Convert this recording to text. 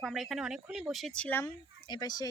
আমরা এখানে অনেকক্ষণই বসেছিলাম। এপাশে।